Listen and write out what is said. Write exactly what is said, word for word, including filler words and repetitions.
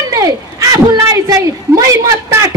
आफूलाई चाहिँ मैमत्ता।